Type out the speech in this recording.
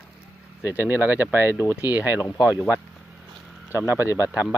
เสร็จจากนี้เราก็จะไปดูที่ให้หลวงพ่ออยู่วัด สำนักปฏิบัติธรรม